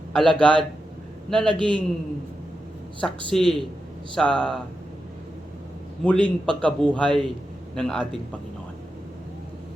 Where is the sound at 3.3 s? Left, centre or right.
Centre.